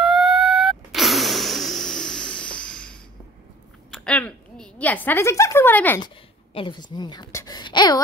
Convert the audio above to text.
Yes, that is exactly what I meant. And it was not. Anyway.